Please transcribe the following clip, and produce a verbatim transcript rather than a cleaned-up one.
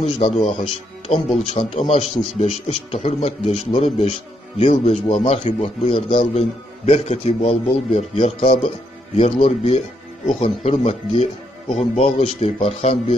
Дадуахаш, тӀом болчхан тӀомаш сусбеш, ишт хӀурмат деш, лорабеш, лилбеш ва мархи бот бу далбен, беркати бол бол бер, ерқаб, ерлор би, ухун хӀурмат ди, ухун боғыш дей пархан би.